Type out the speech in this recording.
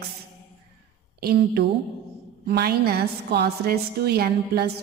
Into minus cos raised to n plus.